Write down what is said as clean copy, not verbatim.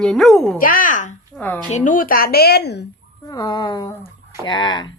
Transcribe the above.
ยายนู จ้า อ๋อ ยายนูตาเด่น อ๋อ จ้า